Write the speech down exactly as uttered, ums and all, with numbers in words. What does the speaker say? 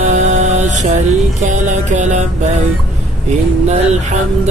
شريك لك لبيك، إن الحمد.